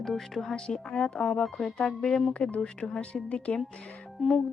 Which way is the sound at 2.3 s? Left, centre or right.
Left.